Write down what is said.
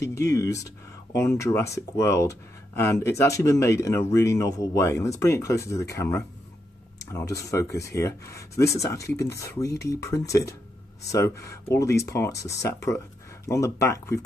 Used on Jurassic World, and it's actually been made in a really novel way. Let's bring it closer to the camera, and I'll just focus here. So this has actually been 3D printed. So all of these parts are separate, and on the back we've